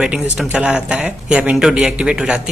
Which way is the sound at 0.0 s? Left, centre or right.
Centre.